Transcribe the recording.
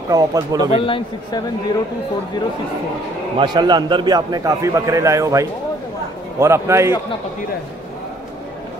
आपका वापस बोलो। 9967024064। माशाल्लाह अंदर भी आपने काफ़ी बकरे लाए हो भाई। और अपना ही अपना पतीरा है।